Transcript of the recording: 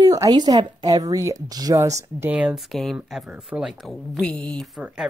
I used to have every Just Dance game ever for like the Wii, for